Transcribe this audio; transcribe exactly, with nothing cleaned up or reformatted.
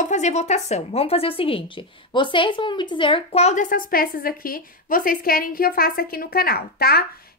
Vou fazer votação. Vamos fazer o seguinte, vocês vão me dizer qual dessas peças aqui vocês querem que eu faça aqui no canal, tá?